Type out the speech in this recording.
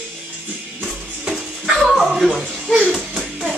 Good one.